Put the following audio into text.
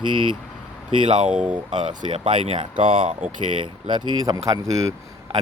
ที่เราเสียไปเนี่ยก็โอเค และที่สำคัญคือ